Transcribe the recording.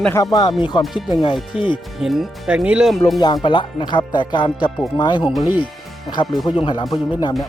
นะครับว่ามีความคิดยังไงที่เห็นแปลงนี้เริ่มลงยางไปละนะครับ แต่การจะปลูกไม้ฮวงลี่นะครับหรือพยุงไหหลำพยุงเวียดนามเนี่ย